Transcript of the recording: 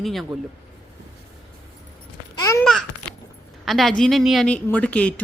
ഞാൻ കൊല്ലും. എന്റെ അജീനെ ഇനി ഞാൻ ഇങ്ങോട്ട് കേറ്റു.